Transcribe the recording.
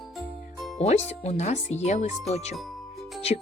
Ось у нас є листочок. Чи